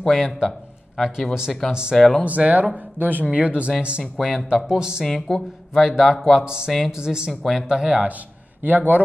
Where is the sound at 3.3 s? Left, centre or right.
Right.